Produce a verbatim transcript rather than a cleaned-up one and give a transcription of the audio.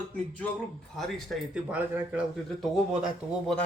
ನಿಜವಾಗ್ಲೂ ಭಾರಿ ಇಷ್ಟ ಆಗೈತಿ. ಭಾಳ ಜನ ಕೇಳಾಕತ್ತಿದ್ರಿ, ತಗೋಬೋದಾ ತಗೋಬೋದಾ.